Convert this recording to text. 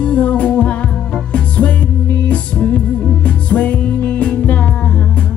Know how. Sway me smooth, sway me now.